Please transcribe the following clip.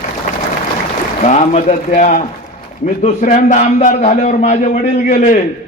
का मदत द्या? मी दुसऱ्यांदा आमदार झाल्यावर माझे वडील गेले.